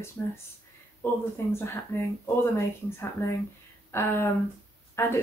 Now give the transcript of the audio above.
Christmas. All the things are happening, all the making's happening, and it's